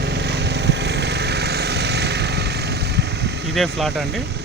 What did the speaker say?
ఇదే ఫ్లాట్ అండి.